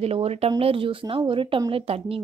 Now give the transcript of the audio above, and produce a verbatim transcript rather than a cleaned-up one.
இதில் ஒரு டம்ளர் ஜூஸ்னால் ஒரு டம்ளர் தண்ணி.